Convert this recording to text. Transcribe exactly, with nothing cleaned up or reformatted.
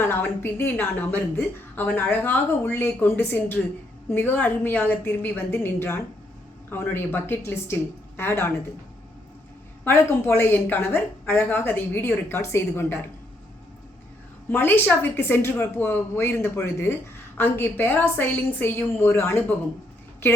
அவன் பின்னே நான் அமர்ந்து அவன் அழகாக உள்ளே கொண்டு சென்று மிக அருமையாக திரும்பி வந்து நின்றான். அவனுடைய பக்கெட் லிஸ்டில் ஆட் ஆனது. வழக்கம் போல என் கணவர் அழகாக அதை வீடியோ ரெக்கார்ட் செய்து கொண்டார். மலேசியாவிற்கு சென்று போயிருந்த பொழுது அங்கே பேராசைலிங் செய்யும் ஒரு அனுபவம்.